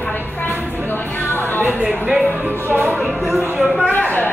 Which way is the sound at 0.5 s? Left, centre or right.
Right.